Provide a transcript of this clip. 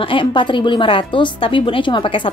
4500, tapi Bun E cuma pakai